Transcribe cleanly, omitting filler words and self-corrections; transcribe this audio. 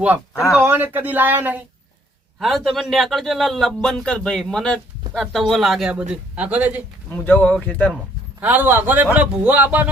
કેમ કે ઓને કદી લાયા નહીં. હારું, તમે નીકળજો એટલે લબ્બન કર ભાઈ, મને આ તવો લાગે આ બધું. આગળ દેજે. હું જાઉં હવે ખેતરમાં. હારું, આગળ પેલો ભૂવો આવવાનો.